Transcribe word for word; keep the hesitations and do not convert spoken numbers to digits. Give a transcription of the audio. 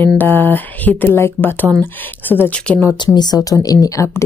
And uh, hit the like button so that you cannot miss out on any update.